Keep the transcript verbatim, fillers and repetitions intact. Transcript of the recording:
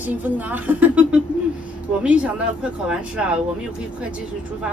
兴奋啊！我们一想到快考完试啊，我们又可以快继续出发。